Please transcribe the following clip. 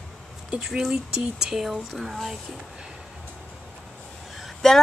It's really detailed and I like it. Then